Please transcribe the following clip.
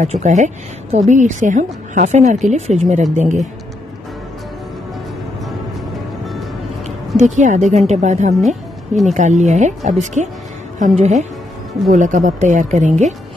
आ चुका है। तो अभी इसे हम half an hour के लिए फ्रिज में रख देंगे। देखिए आधे घंटे बाद हमने ये निकाल लिया है। अब इसके हम जो है गोला कबाब तैयार करेंगे।